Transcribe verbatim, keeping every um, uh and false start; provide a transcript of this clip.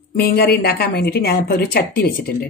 മീൻകറി ഉണ്ടാക്കാൻ വേണ്ടിയിട്ട് ഞാനിപ്പോൾ ഒരു ചട്ടി വെച്ചിട്ടുണ്ട്.